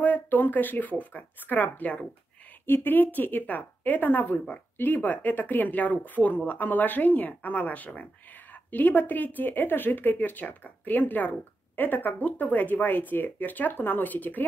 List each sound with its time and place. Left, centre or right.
0.0 s speech: left
2.6 s speech: left